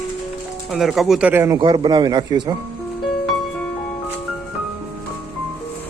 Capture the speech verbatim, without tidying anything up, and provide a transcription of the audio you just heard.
અંદર કબૂતરે એનું ઘર બનાવી નાખ્યું છે.